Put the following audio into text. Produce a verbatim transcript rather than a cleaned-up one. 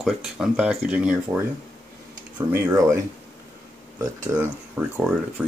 Quick unpackaging here for you. For me, really. But uh, recorded it for